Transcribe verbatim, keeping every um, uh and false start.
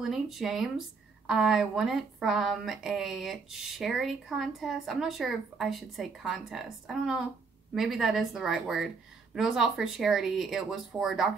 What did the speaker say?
Lennie James. I won it from a charity contest. I'm not sure if I should say contest. I don't know. Maybe that is the right word. But it was all for charity. It was for Doctor